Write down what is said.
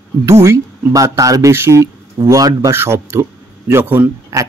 দুই বা তার বেশি ওয়ার্ড বা শব্দ যখন এক